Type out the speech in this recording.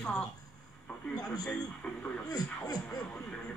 有啲佢哋都有啲倉啊，或者。